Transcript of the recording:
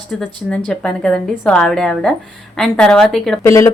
వచ్చిందని చెప్పాను కదండి, సో ఆవిడ. అండ్ తర్వాత ఇక్కడ పిల్లలు.